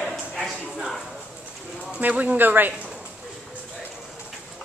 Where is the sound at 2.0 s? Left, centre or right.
Right.